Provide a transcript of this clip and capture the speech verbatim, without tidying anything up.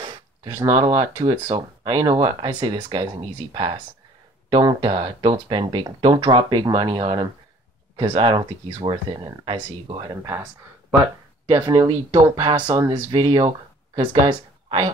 There's not a lot to it, so I, you know what? I say this guy's an easy pass. Don't, uh, don't spend big, don't drop big money on him, 'cause I don't think he's worth it, and I say you go ahead and pass. But definitely don't pass on this video, 'cause guys, I,